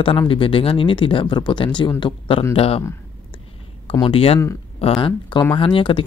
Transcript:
Tanam di bedengan ini tidak berpotensi untuk terendam. Kemudian kelemahannya ketika